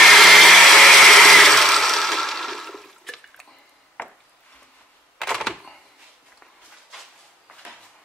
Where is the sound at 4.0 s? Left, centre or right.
Left.